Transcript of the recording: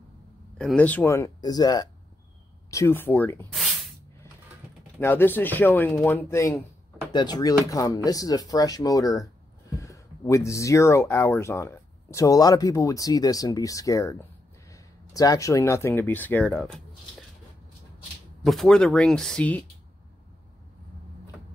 And this one is at 240. Now this is showing one thing that's really common. This is a fresh motor with 0 hours on it. So a lot of people would see this and be scared. It's actually nothing to be scared of. Before the ring seat,